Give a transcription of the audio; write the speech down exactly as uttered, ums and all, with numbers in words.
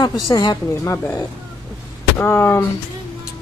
Percent happiness, my bad. Um.